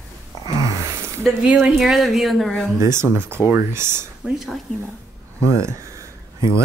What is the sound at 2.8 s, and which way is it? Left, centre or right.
Speech, right.